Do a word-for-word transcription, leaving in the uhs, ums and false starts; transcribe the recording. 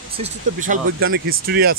সৃষ্টি তো বিশাল বৈজ্ঞানিক হিস্ট্রি আছে।